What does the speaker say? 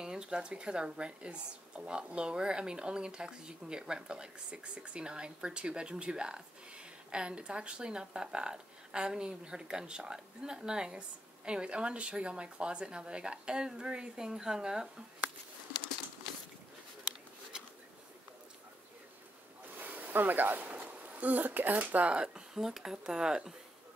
But that's because our rent is a lot lower. I mean, only in Texas you can get rent for like $669 for 2-bedroom, 2 bath. And it's actually not that bad. I haven't even heard a gunshot. Isn't that nice? Anyways, I wanted to show you all my closet now that I got everything hung up. Oh my god. Look at that. Look at that.